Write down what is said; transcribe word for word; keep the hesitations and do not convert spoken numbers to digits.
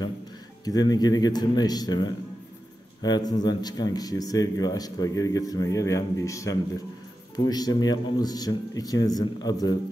Gideni geri getirme işlemi, hayatınızdan çıkan kişiyi sevgi ve aşkla geri getirmeye yarayan bir işlemdir. Bu işlemi yapmamız için ikinizin adı,